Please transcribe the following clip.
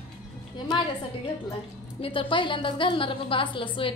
हे माझ्यासाठी घेतलाय. मी तर पहिल्यांदाच घालणार आहे बाबा असला स्वेटर.